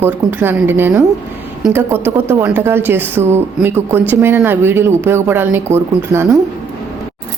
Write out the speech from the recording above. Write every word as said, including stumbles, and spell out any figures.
కోరుకుంటున్నానండి నేను. ఇంకా కొత్త కొత్త వంటకాలు చేస్తూ మీకు కొంచెమైనా నా వీడియోలు ఉపయోగపడాలని కోరుకుంటున్నాను.